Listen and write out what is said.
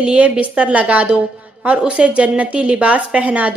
लिए बिस्तर लगा दो और उसे जन्नती लिबास पहना दो।